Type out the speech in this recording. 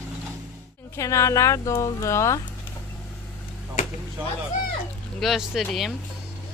Kenarlar doldu. Göstereyim.